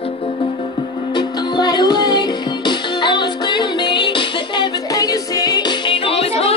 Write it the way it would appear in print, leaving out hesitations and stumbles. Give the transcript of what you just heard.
I'm wide awake, and now it's clear to me that everything you see ain't always what.